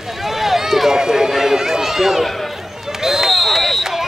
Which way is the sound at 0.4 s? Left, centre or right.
Centre.